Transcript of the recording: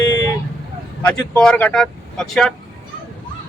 अजित पवार गटात पक्षात.